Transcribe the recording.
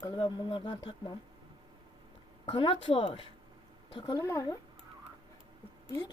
Ben bunlardan takmam. Kanat var. Takalım abi. Biz